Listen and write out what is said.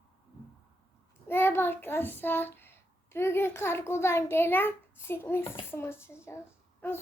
Merhaba arkadaşlar. Bugün kargodan gelen sikmek açacağız.